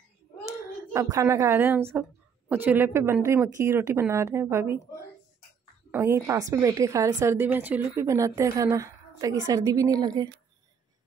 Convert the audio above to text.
अब खाना खा रहे हैं हम सब और चूल्हे पे बन रही मक्की की रोटी बना रहे हैं भाभी, और यहीं पास में बैठ के खा रहे हैं। सर्दी में चूल्हे पे बनाते हैं खाना ताकि सर्दी भी नहीं लगे।